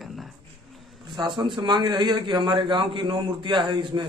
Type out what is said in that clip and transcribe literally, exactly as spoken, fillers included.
प्रशासन से मांग यही है कि हमारे गांव की नौ मूर्तियां है, इसमें।